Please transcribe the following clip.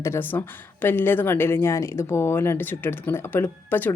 രസം. അപ്പോൾ എല്ലാതും കണ്ടില്ലേ, ഞാൻ ഇതുപോലെ ഉണ്ട് ചുട്ടെടുക്കണം. അപ്പോൾ എളുപ്പം.